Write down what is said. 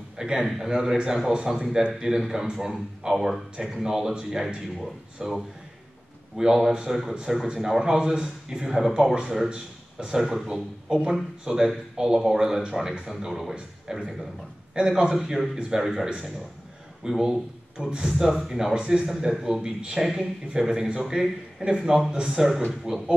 Again, another example of something that didn't come from our technology IT world. So we all have circuits in our houses. If you have a power surge, a circuit will open so that all of our electronics don't go to waste. Everything doesn't burn. And the concept here is very, very similar. We will put stuff in our system that will be checking if everything is okay, and if not, the circuit will open.